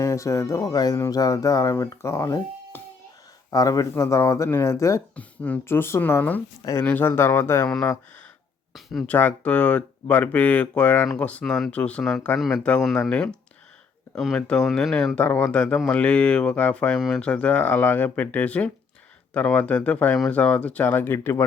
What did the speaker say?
అయితే ఒక 5 నిమిషాలు అయితే ఆరబెట్టుకోవాలి. ఆరబెట్టుకున్న తర్వాత నేనైతే చూస్తున్నాను, 5 నిమిషాల తర్వాత ఏమన్నా చాకుతో బర్ఫీ కోయడానికి వస్తుందని చూస్తున్నాను. కానీ మెత్తగా ఉందండి, మెత్తగా ఉంది. నేను తర్వాత అయితే మళ్ళీ ఒక 5 మినిట్స్ అయితే అలాగే పెట్టేసి తర్వాత అయితే 5 మినిట్స్ తర్వాత చాలా గట్టి.